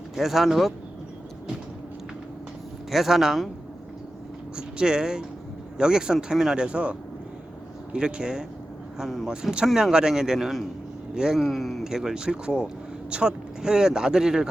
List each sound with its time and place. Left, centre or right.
0.2 s speech: centre
2.9 s speech: centre
4.5 s speech: centre
7.9 s speech: centre
9.3 s speech: centre
11.3 s speech: centre